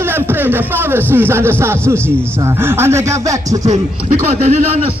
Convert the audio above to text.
Them playing the Pharisees and the Sadducees, and they got vexed with him because they didn't understand.